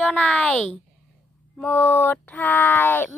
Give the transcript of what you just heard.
Này. 1, 2,